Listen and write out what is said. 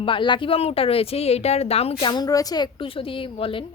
Lucky বাম্বুটা রয়েছে, এইটার দাম কেমন রয়েছে একটু যদি বলেন।